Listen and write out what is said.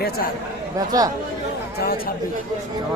বেচা। বেচা। 26।